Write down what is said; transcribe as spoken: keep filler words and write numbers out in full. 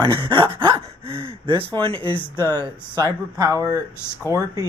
This one is the CyberPower Scorpion.